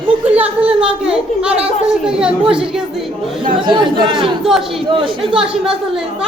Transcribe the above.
মুকুল আসলে লাগে আর আসলে বসে গেছি। জসিম জসিম জসিম আসলে।